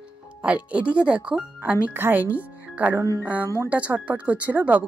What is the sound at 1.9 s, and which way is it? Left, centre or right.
Speech, right.